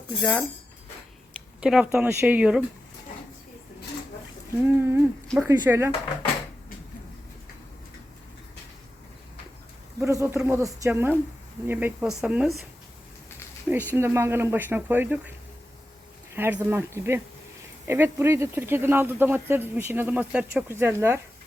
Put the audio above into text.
Güzel. Bir taraftan da şey yiyorum. Bakın şöyle. Burası oturma odası camı. Yemek masamız. Ve şimdi mangalın başına koyduk. Her zaman gibi. Evet, burayı da Türkiye'den aldı domatesler dikmiş. Yine domatesler çok güzeller.